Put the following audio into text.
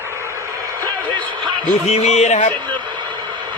ดูทีวีนะครับ